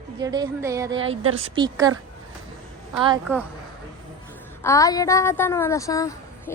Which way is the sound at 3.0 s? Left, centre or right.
Centre.